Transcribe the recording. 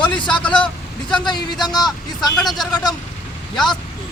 Police శాఖలో నిజంగా ఈ విధంగా ఈ సంఘటన జరగడం.